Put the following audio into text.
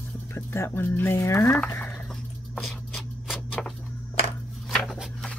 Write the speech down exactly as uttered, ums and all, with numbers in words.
So put that one there.